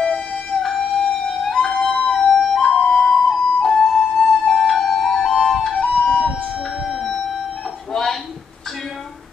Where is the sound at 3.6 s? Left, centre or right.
Centre.